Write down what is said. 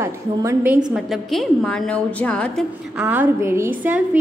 Human બીઇંગ્સ મતલબ કે માનવજાત, are very selfish.